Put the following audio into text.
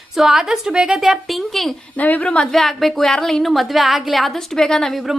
So ಆದಷ್ಟು ಬೇಗ they are thinking ನಾವಿಬ್ರು ಮದ್ವೆ ಆಗ್ಬೇಕು. ಯಾರೆಲ್ಲ ಇನ್ನೂ ಮದ್ವೆ ಆಗಿಲ್ಲ, ಆದಷ್ಟು ಬೇಗ ನಾವಿಬ್ರು.